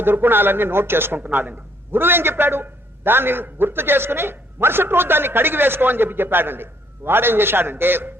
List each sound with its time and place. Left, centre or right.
0.0 s speech: right